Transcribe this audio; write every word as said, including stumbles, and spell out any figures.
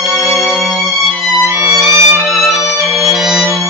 (no speech)